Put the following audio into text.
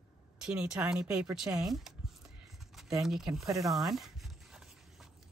Teeny tiny paper chain. Then you can put it on.